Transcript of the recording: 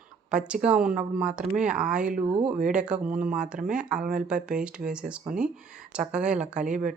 పచ్చిగా ఉన్నప్పుడు మాత్రమే, ఆయిల్ వేడెక్కక ముందు మాత్రమే అల్లం వెల్లిపాయ పేస్ట్ వేసేసుకొని చక్కగా ఇలా కలియబెట్టు.